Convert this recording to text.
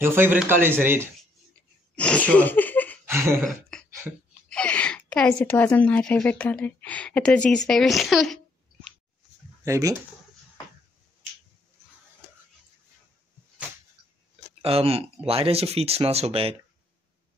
Your favorite color is red. For sure. Guys, it wasn't my favorite color. It was his favorite color. Baby? Why does your feet smell so bad?